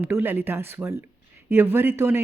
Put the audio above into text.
To Lalitha's world. ఎవరితోనైనా.